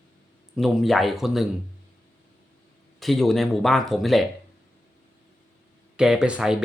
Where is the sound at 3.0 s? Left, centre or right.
Centre.